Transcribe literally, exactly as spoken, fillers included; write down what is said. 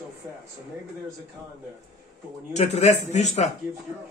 So fast. So maybe there's a con there. But when you četrdeset ništa. Gives your